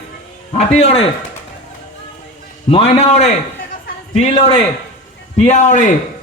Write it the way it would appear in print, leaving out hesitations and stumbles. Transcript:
হাতি ওড়ে, ময়না ওড়ে, চিল ওড়ে, টিয়া ওড়ে।